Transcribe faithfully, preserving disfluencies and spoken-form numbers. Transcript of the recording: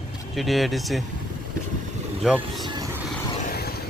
T T A D C jobs.